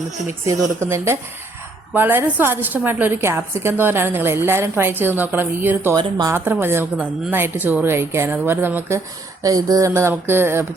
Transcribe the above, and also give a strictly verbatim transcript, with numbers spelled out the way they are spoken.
Mix ചെയ്ത് കൊടുക്കുന്നുണ്ട്. വളരെ സ്വാദിഷ്ടമായിട്ടുള്ള ഒരു ക്യാപ്സിക്കം തോരനാണ്. നിങ്ങൾ എല്ലാവരും ട്രൈ ചെയ്ത് നോക്കണം. ഈ ഒരു തോരൻ മാത്രം മതി നമുക്ക് നന്നായിട്ട് ചോറ് കഴിക്കാൻ. അതുപോലെ നമുക്ക് ഇത് കൊണ്ട് നമുക്ക്.